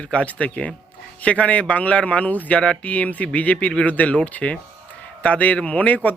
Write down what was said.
কাছ থেকে, সেখানে বাংলার মানুষ যারা টিএমসি বিজেপির বিরুদ্ধে লড়ছে তাদের মনে কত।